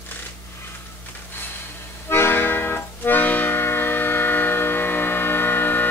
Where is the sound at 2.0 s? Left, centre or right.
Left.